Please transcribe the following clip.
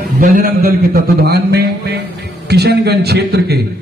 बजरंग दल के तत्वाधान में किशनगंज क्षेत्र के।